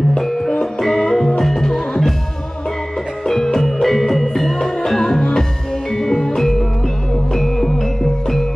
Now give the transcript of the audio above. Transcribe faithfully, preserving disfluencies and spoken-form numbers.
Tukul katon sarengane praja.